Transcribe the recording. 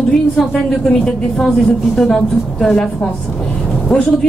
Une centaine de comités de défense des hôpitaux dans toute la France. Aujourd'hui,